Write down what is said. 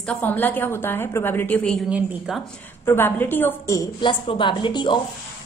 इसका फॉर्मूला क्या होता है probability of A union B का? Probability of A plus probability of